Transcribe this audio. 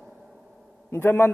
انت ما.